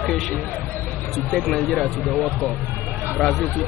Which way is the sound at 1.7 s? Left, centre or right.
Centre.